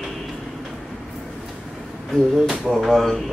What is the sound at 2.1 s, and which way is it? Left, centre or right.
Speech, centre.